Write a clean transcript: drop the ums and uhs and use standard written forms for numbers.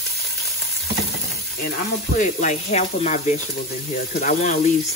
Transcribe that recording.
And I'm gonna put like half of my vegetables in here because I want to leave